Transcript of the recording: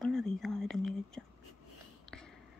빨라도 이상하게 들리겠죠?